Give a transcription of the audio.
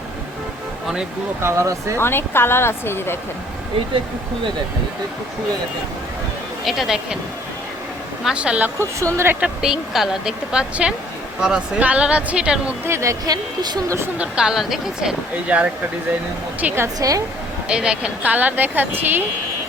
অনেকগুলো কালার আছে। অনেক কালার আছে, এই যে দেখেন। এইটা একটু খুলে দেখাই, এটা একটু খুলে দেখাই। এটা দেখেন, মাশাআল্লাহ, খুব সুন্দর একটা পিঙ্ক কালার দেখতে পাচ্ছেন। কালার আছে। কালার আছে এটার মধ্যে, দেখেন কি সুন্দর সুন্দর কালার দেখেছেন। এই যে আরেকটা ডিজাইনের মধ্যে। ঠিক আছে, এই দেখেন কালার দেখাচ্ছি।